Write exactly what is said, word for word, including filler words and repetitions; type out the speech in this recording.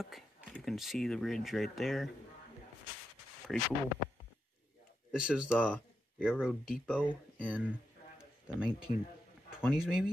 You can see the bridge right there. Pretty cool. This is the railroad depot in the nineteen twenties, maybe?